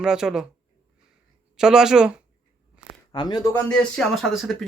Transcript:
আমরা চলো চলো আসো। আমিও দোকান দিয়ে এসেছি, আমার সাথে সাথে।